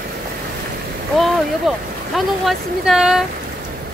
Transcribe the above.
여보, 광어가 왔습니다.